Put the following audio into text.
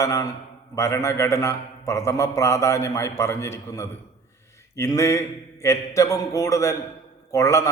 ഭരണഘടന പ്രഥമ പ്രാധാന്യമായി പറഞ്ഞിരിക്കുന്നത്. ഇന്ന് ഏറ്റവും കൂടുതൽ കൊള്ള.